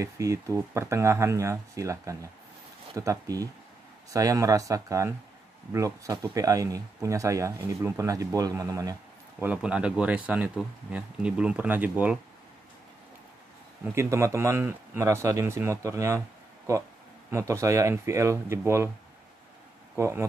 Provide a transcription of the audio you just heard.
Itu pertengahannya, silahkan ya. Tetapi saya merasakan blok 1PA ini punya saya ini belum pernah jebol teman-teman ya. Walaupun ada goresan itu ya, ini belum pernah jebol. Mungkin teman-teman merasa di mesin motornya, kok motor saya NVL jebol, kok.